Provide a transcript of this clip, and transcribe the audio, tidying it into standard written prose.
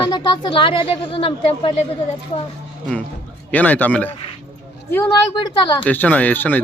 ಒಂದು touch lorry ಅಲ್ಲೇ ಬಿದ್ದು, ನಮ್ಮ ಟೆಂಪಲ್ಲೇ ಬಿದ್ದದಪ್ಪ. ಏನಾಯ್ತು ಆಮೇಲೆ? ಜೀವನ ಹೋಗಿ ಬಿಡ್ತಲ್ಲ. ಎಷ್ಟು ಜನ?